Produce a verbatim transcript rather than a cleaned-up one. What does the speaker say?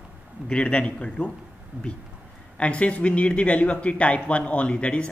greater than equal to B. And since we need the value of the type one only, that is